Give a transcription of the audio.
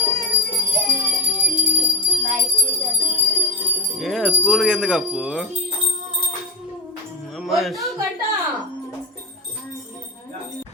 ఏ స్కూల్కి ఎందుకు అప్పు? అమ్మా. కొట్టు.